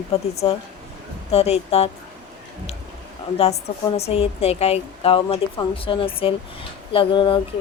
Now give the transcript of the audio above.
गणपतीचं तर येतात. जास्त कोण असं येत नाही. काय गावामध्ये फंक्शन असेल, लग्न.